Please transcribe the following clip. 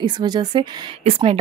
इस वजह से इसमें।